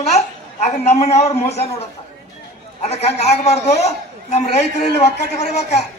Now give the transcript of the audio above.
ಅದು ನಮ್ಮನ್ನ ಅವ್ರು ಮೋಸ ನೋಡತ್ತ. ಅದಕ್ಕೆ ಹಂಗ ಆಗಬಾರ್ದು. ನಮ್ಮ ರೈತರಲ್ಲಿ ಒಕ್ಕಟ್ಟು ಬರ್ಬೇಕ.